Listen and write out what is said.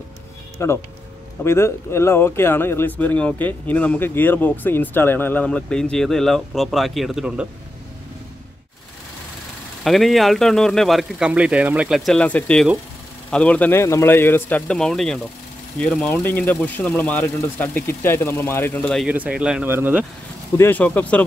കണ്ടോ. അപ്പോൾ ഇത് എല്ലാം ഓക്കെയാണ്, release bearing okay. ഇനി നമുക്ക് gear box install ചെയ്യണം. എല്ലാം നമ്മൾ ക്ലീൻ ചെയ്ത് എല്ലാം പ്രോപ്പറാക്കി എടുത്തിട്ടുണ്ട്. അങ്ങനെ ഈ ആൾട്ടോ 800-ന്റെ വർക്ക് കംപ്ലീറ്റ് ആയി. നമ്മൾ ക്ലച്ചെല്ലാം സെറ്റ് ചെയ്തു. അതുപോലെ തന്നെ നമ്മൾ ഈ ഒരു സ്റ്റഡ് മൗണ്ടിങ് ഉണ്ടോ, ഈ ഒരു മൗണ്ടിങ്ങിന്റെ ബുഷ് നമ്മൾ മാറിയിട്ടുണ്ട്. സ്റ്റഡ് കിറ്റായിട്ട് നമ്മൾ മാറിയിട്ടുണ്ട്. ഈ ഒരു സൈഡിലാണ് വരുന്നത്. പുതിയ ഷോക്ക് അബ്സർ.